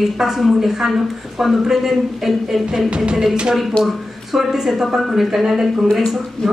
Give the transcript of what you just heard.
Espacio muy lejano, cuando prenden el televisor y por suerte se topan con el canal del Congreso, ¿no?